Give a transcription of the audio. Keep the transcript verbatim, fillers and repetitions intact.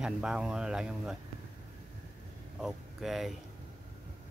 Hành bao lại nha mọi người. Ok.